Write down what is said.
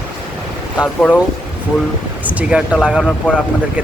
তারপরেও ফুল স্টিকারটা লাগানোর পর আপনাদেরকে।